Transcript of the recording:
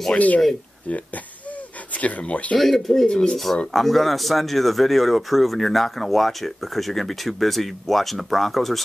Moisture. Anyway. Yeah. It's giving moisture I ain't approving to his throat. I'm going to send you the video to approve, and you're not going to watch it because you're going to be too busy watching the Broncos or